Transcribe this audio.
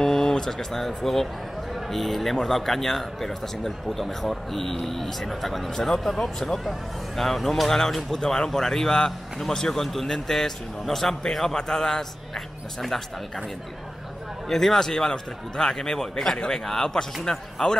Muchas castañas del fuego y le hemos dado caña, pero está siendo el puto mejor y se nota cuando Se nota, ¿no? Se nota. No, no hemos ganado ni un puto balón por arriba, no hemos sido contundentes, nos han pegado patadas, nos han dado hasta el carnet, tío. Y encima se llevan los tres puntos. Ah, que me voy, becario, venga, a un paso una. Ahora.